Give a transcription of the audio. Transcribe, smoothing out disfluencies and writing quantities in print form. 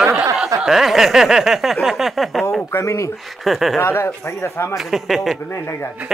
हैं? वो कमी नहीं। ज्यादा भाई सामान वो नहीं लग जाती।